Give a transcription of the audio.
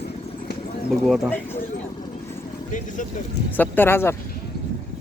बघू आता. 70,000.